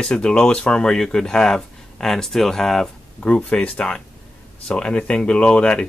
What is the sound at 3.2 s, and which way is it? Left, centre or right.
Speech, left.